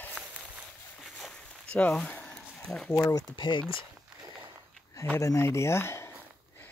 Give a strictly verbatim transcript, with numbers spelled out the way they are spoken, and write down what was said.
So, at war with the pigs, I had an idea.